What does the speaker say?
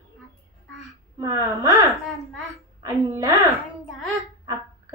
ಮಾಮ, ಅಣ್ಣ, ಅಕ್ಕ.